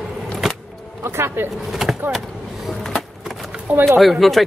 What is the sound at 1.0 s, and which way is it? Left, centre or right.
Speech, right.